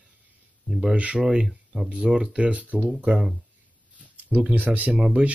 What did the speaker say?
Небольшой обзор, тест лука. Лук не совсем обычный.